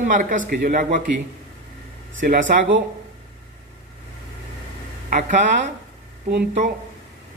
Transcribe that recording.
Marcas que yo le hago aquí, se las hago a cada punto.